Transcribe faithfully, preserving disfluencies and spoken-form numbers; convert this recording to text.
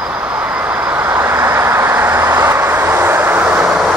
(no speech)